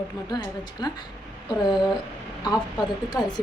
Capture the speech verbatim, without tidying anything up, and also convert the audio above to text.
போட்டு மட்டும் வேக வச்சுக்கலாம். ஒரு ஆஃப் பதத்துக்கு அரிசி.